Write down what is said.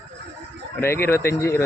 ஒரு 25.